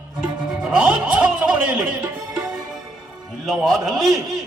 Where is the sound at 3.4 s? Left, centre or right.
Centre.